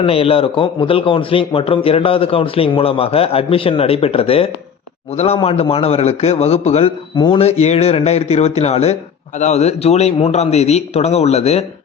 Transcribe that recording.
எல்லாருக்கும் முதல் கவுன்சிலிங் மற்றும் இரண்டாவது கவுன்சிலிங் மூலமாக அட்மிஷன் நடைபெற்றது. முதலாம் ஆண்டு மாணவர்களுக்கு வகுப்புகள் 3/7/2024, அதாவது ஜூலை 3ஆம் தேதி தொடங்க உள்ளது.